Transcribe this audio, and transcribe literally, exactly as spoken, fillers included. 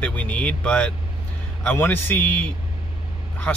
That we need, but I want to see.